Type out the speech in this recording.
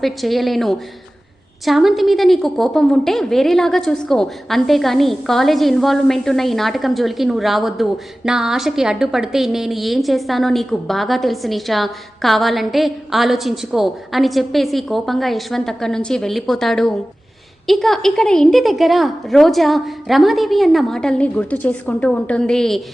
చేయలేను. చామంతి మీద నీకు కోపం ఉంటే వేరేలాగా చూసుకో, అంతేకాని కాలేజీ ఇన్వాల్వ్మెంట్ ఉన్న ఈ నాటకం జోలికి నువ్వు రావద్దు. నా ఆశకి అడ్డుపడితే నేను ఏం చేస్తానో నీకు బాగా తెలుసు నిషా, కావాలంటే ఆలోచించుకో అని చెప్పేసి కోపంగా యశ్వంత్ అక్కడి నుంచి వెళ్ళిపోతాడు. ఇక ఇక్కడ ఇంటి దగ్గర రోజా రమాదేవి అన్న మాటల్ని గుర్తు చేసుకుంటూ ఉంటుంది.